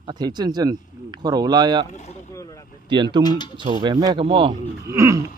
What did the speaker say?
A theih chen chen khawro laia tian tum chho ve mek a maw.